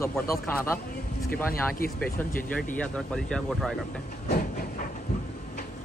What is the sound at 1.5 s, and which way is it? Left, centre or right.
Speech, left.